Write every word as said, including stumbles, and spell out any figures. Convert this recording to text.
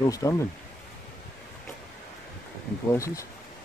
Still standing in places.